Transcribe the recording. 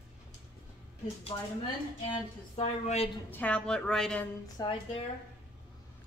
His vitamin and his thyroid tablet right inside there.